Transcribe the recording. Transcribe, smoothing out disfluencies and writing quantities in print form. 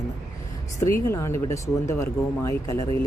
സ്ത്രീകളാണിവിടെ സുഗന്ധവർഗവുമായി കല്ലറയിലേക്ക്.